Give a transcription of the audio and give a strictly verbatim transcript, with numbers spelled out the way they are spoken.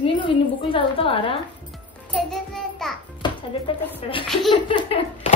నేను ఇన్ని బుక్కులు చదువుతావారా? చదువుతా. చదువుతా.